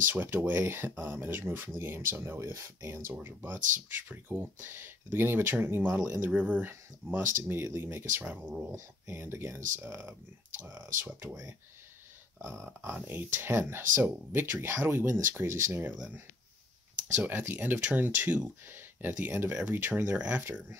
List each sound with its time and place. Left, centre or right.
0.0 s speech: right
8.3 s speech: centre
8.7 s speech: right
13.0 s speech: right
17.2 s speech: right